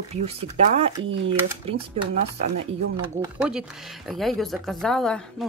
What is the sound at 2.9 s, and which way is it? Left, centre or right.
Speech, centre.